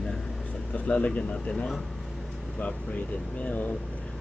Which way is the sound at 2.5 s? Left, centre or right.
Left.